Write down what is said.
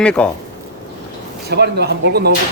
입니까? 세 발인데 한 몰고 넣어볼까?